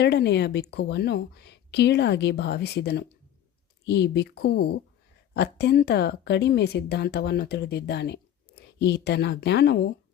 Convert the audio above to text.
ಎರಡನೆಯ ಬಿಕ್ಕುವನ್ನು ಕೀಳಾಗಿ ಭಾವಿಸಿದನು. ಈ ಬಿಕ್ಕುವು ಅತ್ಯಂತ ಕಡಿಮೆ ಸಿದ್ಧಾಂತವನ್ನು ತಿಳಿದಿದ್ದಾನೆ. ಈತನ ಜ್ಞಾನವು.